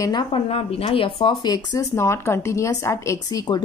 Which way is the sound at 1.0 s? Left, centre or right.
Left.